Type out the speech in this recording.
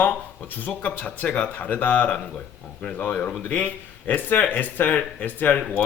주소값 자체가 다르다라는 거예요. 그래서 여러분들이 str, str, str1.